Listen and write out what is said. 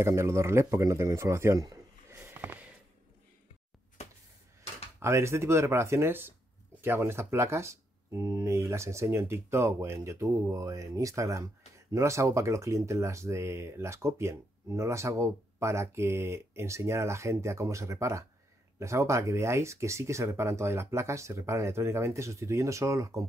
A cambiar los dos relés porque no tengo información. A ver, este tipo de reparaciones que hago en estas placas y las enseño en TikTok o en YouTube o en Instagram, no las hago para que los clientes las copien, no las hago para que enseñar a la gente a cómo se repara. Las hago para que veáis que sí que se reparan todas las placas, se reparan electrónicamente sustituyendo solo los componentes.